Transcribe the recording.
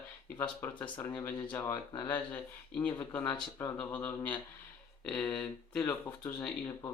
i wasz procesor nie będzie działał jak należy i nie wykonacie prawdopodobnie tylu powtórzeń, ile